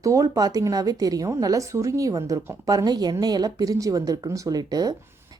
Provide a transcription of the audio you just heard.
தோல் பார்த்தீங்கன்னாவே தெரியும், நல்லா சுருங்கி வந்திருக்கும். பாருங்கள், எண்ணெயெல்லாம் பிரிஞ்சு வந்திருக்குன்னு சொல்லிட்டு.